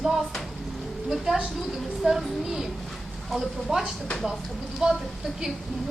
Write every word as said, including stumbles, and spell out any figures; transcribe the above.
Будь ласка, ми теж люди, ми все розуміємо. Але пробачте, будь ласка, будувати в таких умовах.